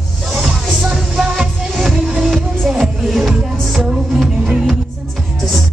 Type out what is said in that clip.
Sunrise and greet the new day. We got so many reasons to.